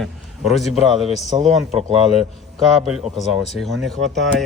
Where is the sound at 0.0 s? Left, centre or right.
Centre.